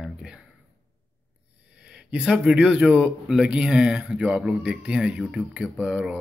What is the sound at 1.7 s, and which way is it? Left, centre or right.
Speech, centre.